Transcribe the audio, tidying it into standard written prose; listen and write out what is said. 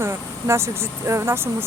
В нашому.